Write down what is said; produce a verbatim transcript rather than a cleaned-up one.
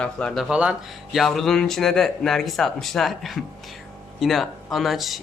Taraflarda falan. Yavruluğun içine de nergis atmışlar. Yine anaç.